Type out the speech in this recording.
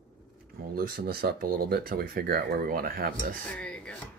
We'll loosen this up a little bit till we figure out where we want to have this. There you go.